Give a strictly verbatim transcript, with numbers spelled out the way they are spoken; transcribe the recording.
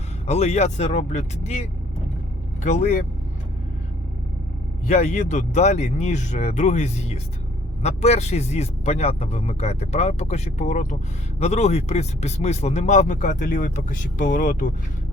Але я це роблю тоді, коли я їду далі, ніж е, другий з'їзд. На перший з'їзд, понятно, ви вмикаєте правий показчик повороту. На другий, в принципі, смислу нема вмикати лівий показчик повороту.